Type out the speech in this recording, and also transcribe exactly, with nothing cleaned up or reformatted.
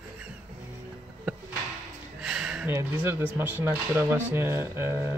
Nie, Diesel to jest maszyna, która właśnie... E,